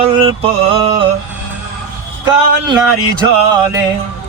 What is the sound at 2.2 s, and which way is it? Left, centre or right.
Music, centre.